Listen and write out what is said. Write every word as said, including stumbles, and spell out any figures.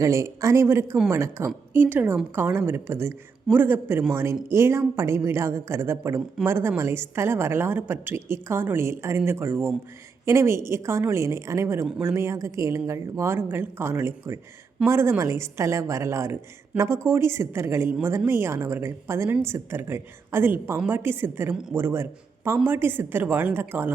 அனைவருக்கும் வணக்கம். இன்று நாம் காணவிருப்பது முருகப்பெருமானின் ஏழாம் படை வீடாக கருதப்படும் மருதமலை ஸ்தல வரலாறு பற்றி இக்காணொளியில் அறிந்து கொள்வோம். எனவே இக்காணொளியினை அனைவரும் முழுமையாக கேளுங்கள். வாருங்கள் காணொளிக்குள். மருதமலை ஸ்தல வரலாறு. நவகோடி சித்தர்களில் முதன்மையானவர்கள் பதினெண் சித்தர்கள். அதில் பாம்பாட்டி சித்தரும் ஒருவர். பாம்பாட்டி சித்தர் வாழ்ந்த காலம்.